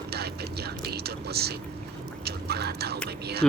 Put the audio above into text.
ได้เป็นอย่างดีจนหมดสิ้น จนพระเฒ่าไม่มี